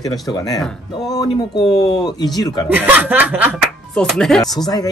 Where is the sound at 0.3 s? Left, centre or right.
Centre.